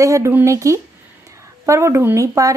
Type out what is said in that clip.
हैं ढूंढने की, पर वो ढूंढ नहीं पा।